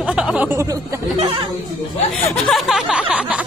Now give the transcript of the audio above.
Mahulog.